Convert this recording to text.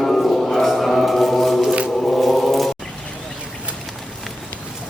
Vūpasamo sukho.